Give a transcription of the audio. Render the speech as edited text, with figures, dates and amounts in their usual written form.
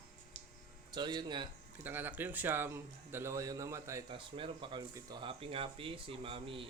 So yun nga, pinanganak yung 9, dalawa yung namatay, tapos meron pa kami 7. Happy happy si Mami.